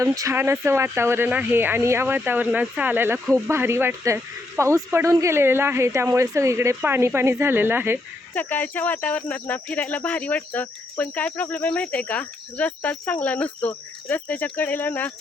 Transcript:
एकदम छान असं वातावरण आहे आणि या वातावरणात चालायला खूप भारी वाटतंय. पाऊस पडून गेलेला आहे, त्यामुळे सगळीकडे पाणी पाणी झालेलं आहे. सकाळच्या वातावरणात ना फिरायला भारी वाटतं, पण काय प्रॉब्लेम आहे माहिती आहे का? रस्ताच चांगला नसतो. रस्त्याच्या कडेला ना.